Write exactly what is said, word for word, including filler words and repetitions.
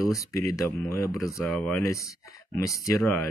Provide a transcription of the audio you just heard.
Передо мной образовались мастера.